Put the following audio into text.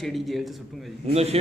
نشیڑی جیل چ سٹو گا جی۔ نشے۔